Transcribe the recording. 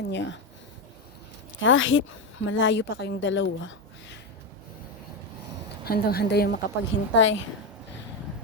Niya. Kahit malayo pa kayong dalawa, handang-handa yung makapaghintay.